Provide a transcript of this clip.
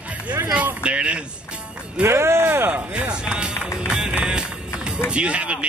There it is. Yeah! If you haven't made